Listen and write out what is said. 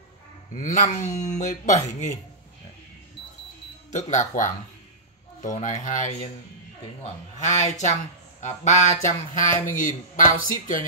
57.000, tức là khoảng tổ này 2 nhân tính khoảng 200 320.000 bao ship cho anh.